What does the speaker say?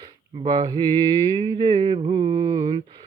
বাহিরে ভুল।